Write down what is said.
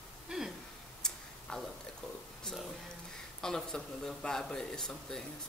I love that quote. So I don't know if it's something to live by, but it's something. It's